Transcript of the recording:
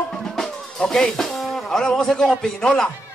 Ok, ahora vamos a hacer como Pirinola.